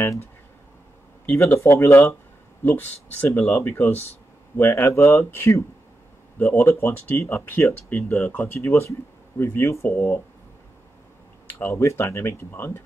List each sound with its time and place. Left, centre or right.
1.3 s speech: left
2.6 s speech: left
11.4 s speech: left